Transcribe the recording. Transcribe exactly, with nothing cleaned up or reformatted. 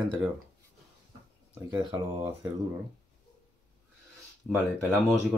Anterior. Hay que dejarlo hacer duro, ¿no? Vale, pelamos y